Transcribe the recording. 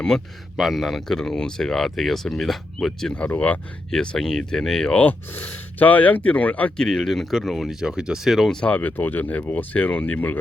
만나는 그런 운세가 되겠습니다. 멋진 하루가 예상이 되네요. 자, 양띠는 오늘 앞길이 열리는 그런 운이죠. 그죠? 새로운 사업에 도전해보고 새로운 님을.